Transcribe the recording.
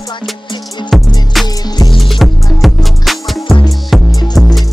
Glock and picking up that lead, bitch. Raise my dick, don't cock my Glock and picking up that.